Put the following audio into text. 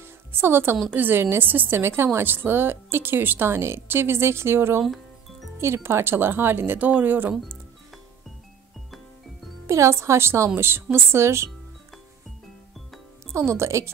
Salatamın üzerine süslemek amaçlı 2-3 tane ceviz ekliyorum. İri parçalar halinde doğruyorum. Biraz haşlanmış mısır. Onu da